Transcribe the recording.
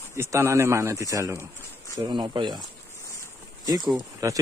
Istanane mana dijaluk? Suruh napa ya? Iku.